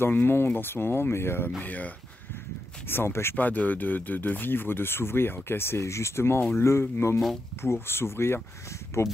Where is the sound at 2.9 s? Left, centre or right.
Left.